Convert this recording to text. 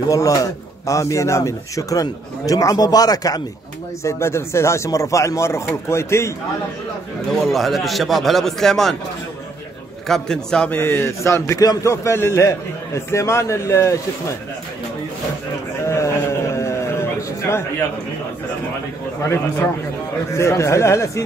والله امين امين، شكرا. جمعه مباركة عمي سيد بدر، السيد هاشم الرفاعي المؤرخ الكويتي. هلا والله، هلا بالشباب، هلا أبو سليمان، كابتن سامي سالم. ذيك اليوم توفى سليمان شو اسمه؟ شو اسمه؟ وعليكم السلام. هلا هلا سيدي.